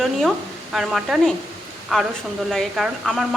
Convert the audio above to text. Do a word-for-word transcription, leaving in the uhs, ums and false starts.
আর মাটনে আরও সুন্দর লাগে, কারণ আমার।